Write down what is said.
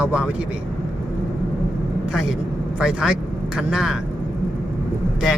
วางไว้ที่เบรก ถ้าเห็นไฟท้ายคันหน้า แดง